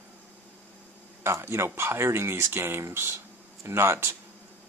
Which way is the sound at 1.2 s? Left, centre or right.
Right.